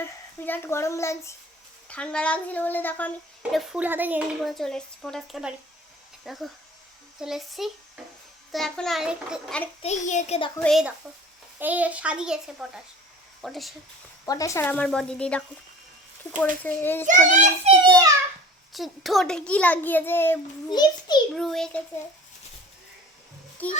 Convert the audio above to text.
বিরাট গরম লাগছে, ঠান্ডা লাগছিল বলে দেখো আমি এটা ফুল হাতে গেঞ্জি পরে চলে এসেছি পটাশতে বাড়ি। দেখো চলে এসেছি। তো এখন আরেকটা ইয়েকে দেখো, এই দেখো এই সাজিয়েছে potash potash potash আর আমার বদিদি দেখো কি করেছে। এই ঠোঁটে লিপস্টিক, ঠোঁটে কি লাগিয়েছে, লিপস্টিক। ব্রু এঁকেছে কি।